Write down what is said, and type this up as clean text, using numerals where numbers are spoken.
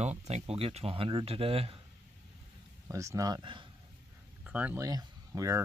Don't think we'll get to 100 today. At least not currently. We are